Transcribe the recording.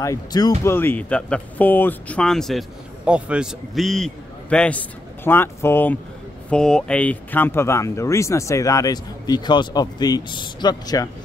I do believe that the Ford Transit offers the best platform for a campervan. The reason I say that is because of the structure.